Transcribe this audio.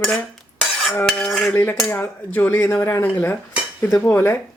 ഇവിടെ വെളിയിലൊക്കെ ജോലി ചെയ്യുന്നവരാണെങ്കിൽ ഇതുപോലെ.